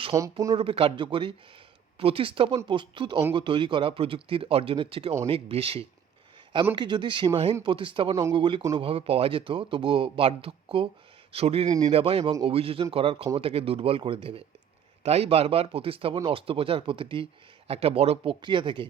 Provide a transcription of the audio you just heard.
সম্পূর্ণরূপে কার্যকরী প্রতিস্থাপন প্রস্তুত অঙ্গ তৈরি করা প্রযুক্তির অর্জনের থেকে অনেক বেশি। এমনকি যদি সীমাহীন প্রতিস্থাপন অঙ্গগুলি কোনোভাবে পাওয়া যেত, তবুও বার্ধক্য শরীরের নিরাময় এবং অভিযোজন করার ক্ষমতাকে দুর্বল করে দেবে। তাই বারবার প্রতিস্থাপন অস্ত্রোপচার প্রতিটি একটা বড় প্রক্রিয়া থেকে।